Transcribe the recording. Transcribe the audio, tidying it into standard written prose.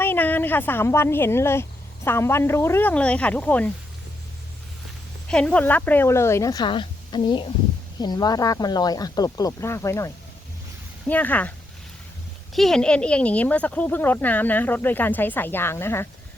ไม่นานค่ะ3 วันเห็นเลย3 วันรู้เรื่องเลยค่ะทุกคน เห็นผลลัพธ์เร็วเลยนะคะ อันนี้เห็นว่ารากมันลอยอ่ะกลบกลบรากไว้หน่อย เนี่ยค่ะ ที่เห็นเอ็นเอียงอย่างนี้เมื่อสักครู่เพิ่งรดน้ำนะรดโดยการใช้สายยางนะคะ